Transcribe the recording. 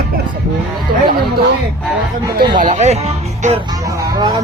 Sa buhay na ito, malaki ito. Ito, malaki. Sir, hawakan.